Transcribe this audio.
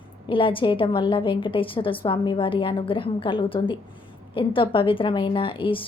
ఇలా చేయటం వల్ల వెంకటేశ్వర స్వామి వారి అనుగ్రహం కలుగుతుంది. ఎంతో పవిత్రమైన ఈ.